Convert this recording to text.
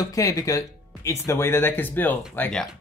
Okay because it's the way the deck is built. Like,